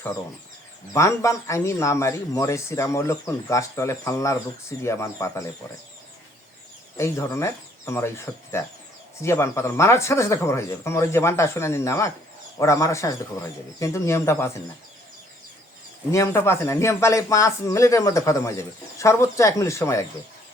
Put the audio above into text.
স্মরণ। বান বান আমি না মারি মরে শ্রীরাম লক্ষণ গাছতলে ফালনার বুক সিরিয়া বান পাতালে পড়ে। এই ধরনের তোমার এই শক্তিটা সিরিয়া বান পাতাল মারার সাথে সাথে খবর হয়ে যাবে। তোমার ওই যে বানটা শুনানি নামাক, ওরা মারার সাথে সাথে খবর হয়ে যাবে। কিন্তু নিয়মটা পাচ্ছেন না, নিয়মটা পাচ্ছে না। নিয়ম পালে 5 মিনিটের মধ্যে খতম হয়ে যাবে, সর্বোচ্চ 1 মিনিট সময় লাগবে।